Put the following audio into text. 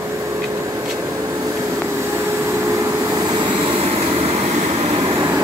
(no speech)